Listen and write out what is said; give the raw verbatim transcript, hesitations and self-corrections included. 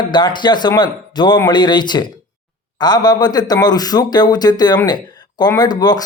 ગાંઠિયા સમાન જોવા મળી રહી છે. આ બાબતે તમારું શું કહેવું છે તે અમને કોમેન્ટ બોક્સ.